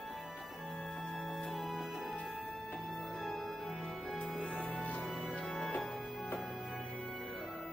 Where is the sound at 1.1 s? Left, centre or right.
Centre.